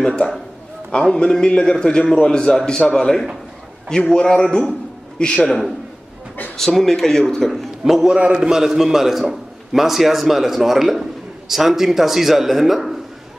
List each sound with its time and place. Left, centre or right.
1.1 s a man's voice: centre
8.1 s a man's voice: centre